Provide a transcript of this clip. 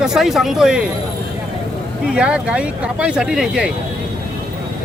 कसाही सांगतोय की या गायी कापायसाठी न्यायची आहे.